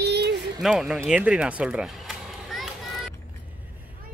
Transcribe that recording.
No no, ஏந்திரி, நான் சொல்கிறேன்.